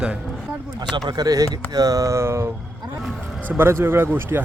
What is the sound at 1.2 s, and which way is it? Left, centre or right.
Speech, right.